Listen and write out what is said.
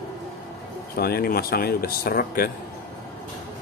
Soalnya ini masangnya juga serak ya.